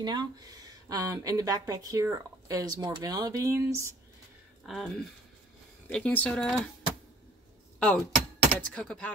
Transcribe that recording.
Now. In the back here is more vanilla beans, baking soda. Oh, that's cocoa powder.